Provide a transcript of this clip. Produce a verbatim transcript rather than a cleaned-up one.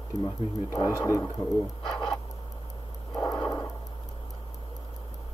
Die macht mich mit drei Schlägen K O.